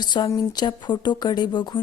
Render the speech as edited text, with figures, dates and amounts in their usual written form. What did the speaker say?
स्वामींच्या फोटोकडे बघून.